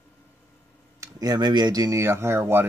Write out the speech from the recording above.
Yeah, maybe I do need a higher wattage.